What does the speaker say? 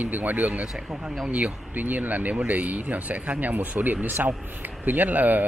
Nhìn từ ngoài đường nó sẽ không khác nhau nhiều, tuy nhiên là nếu mà để ý thì nó sẽ khác nhau một số điểm như sau. Thứ nhất là